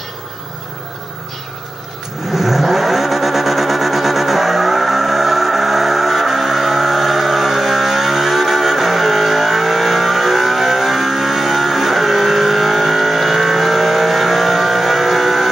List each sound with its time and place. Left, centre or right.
2.3 s vehicle: centre